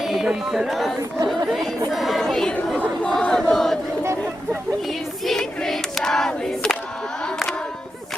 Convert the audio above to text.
І всі кричали: слава!